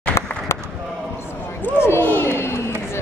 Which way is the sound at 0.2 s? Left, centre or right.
Left.